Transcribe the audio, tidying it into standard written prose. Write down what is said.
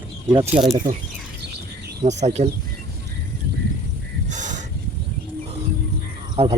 ঘোরাচ্ছি। আর এই দেখো আমার সাইকেল। আর ভালো।